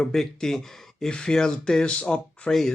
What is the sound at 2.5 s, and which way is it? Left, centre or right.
Speech, centre.